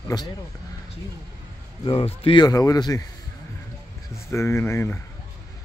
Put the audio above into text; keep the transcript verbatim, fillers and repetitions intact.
Los, los tíos, abuelos, sí. Eso está bien ahí en la-